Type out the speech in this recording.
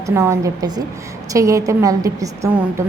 అని చెప్పేసి చెయ్యి అయితే మెలదిప్పిస్తూ ఉంటుంది.